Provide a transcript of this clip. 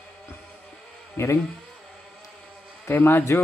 Miring. Oke, maju.